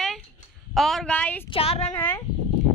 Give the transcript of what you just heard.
और guys 4 run है।